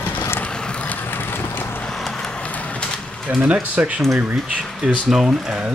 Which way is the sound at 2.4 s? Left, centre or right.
Left.